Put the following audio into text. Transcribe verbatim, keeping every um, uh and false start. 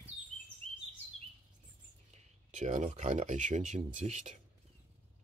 Tja, noch keine Eichhörnchen in Sicht.